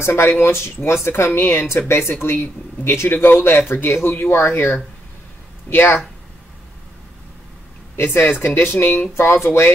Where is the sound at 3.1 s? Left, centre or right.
Left.